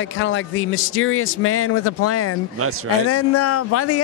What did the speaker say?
Kind of like the mysterious man with a plan. That's right. And then by the